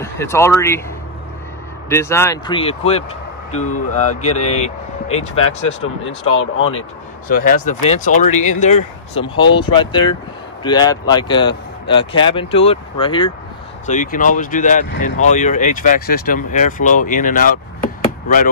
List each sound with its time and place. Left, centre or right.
0.0 s speech: centre
1.9 s speech: centre
6.0 s speech: left
7.2 s speech: left